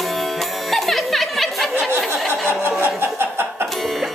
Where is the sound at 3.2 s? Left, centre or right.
Right.